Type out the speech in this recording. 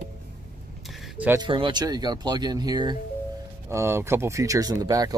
So that's pretty much it. You got a plug in here. A couple features in the back.